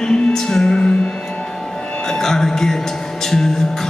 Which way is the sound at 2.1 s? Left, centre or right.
Centre.